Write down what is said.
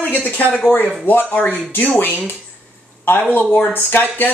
We get the category of What Are You Doing? I will award Skype guest.